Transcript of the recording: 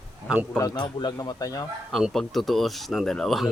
Bulag na mata niya. Ang pagtutuos ng dalawang.